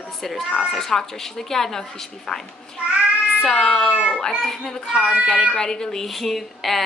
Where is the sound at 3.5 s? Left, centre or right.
Centre.